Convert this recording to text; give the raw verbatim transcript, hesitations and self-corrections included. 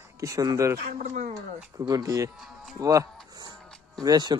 কি সুন্দর কুকুর নিয়ে, বাহ বেশ।